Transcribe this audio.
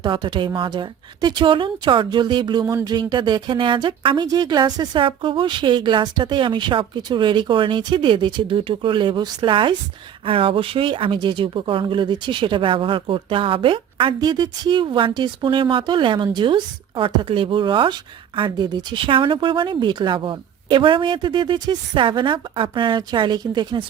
ততটাই মজার। তো চলুন চটজলদি ব্লুমুন ড্রিঙ্কটা দেখে নেওয়া যাক। আমি যে গ্লাসে সার্ভ করব সেই গ্লাসটাতেই আমি সব কিছু রেডি করে নিয়েছি। দিয়ে দিচ্ছি 2 টুকরো লেবু স্লাইস, আর অবশ্যই আমি যে যে উপকরণগুলো দিচ্ছি সেটা ব্যবহার করতে হবে। আর দিয়ে দিচ্ছি 1 টিস্পুনের মতো লেমন জুস অর্থাৎ লেবুর রস, আর দিয়ে দিচ্ছি সামান্য পরিমাণে বিট লবণ। এবার আমি এতে দিয়ে দিচ্ছি 7 আপ। আপনারা চাইলে কিন্তু এখানে